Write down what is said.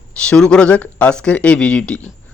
শুরু করা যাক আজকের এই ভিডিওটি।